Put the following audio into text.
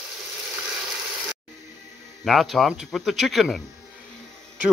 Now time to put the chicken in.